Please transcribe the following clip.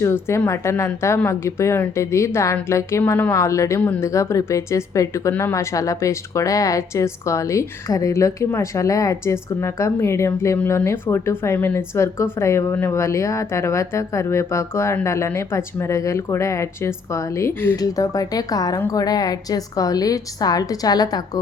చూస్తే మటన్ అంతా మగ్గిపోయి ఉంటుంది. దాంట్లోకి మనం ఆల్రెడీ ముందుగా ప్రిపేర్ చేసి పెట్టుకున్న మసాలా పేస్ట్ కూడా యాడ్ చేసుకోవాలి. కర్రీలోకి మసాలా యాడ్ చేసుకున్నాక మీడియం ఫ్లేమ్లోనే 4 to 5 minutes వరకు ఫ్రై అవ్వనివ్వాలి. ఆ తర్వాత కరివేపాకు అండ్ అలానే పచ్చిమిరపకాయలు కూడా యాడ్ చేసుకోవాలి. వీటితో పాటే కారం కూడా యాడ్ చేసుకోవాలి. సాల్ట్ చాలా తక్కువ.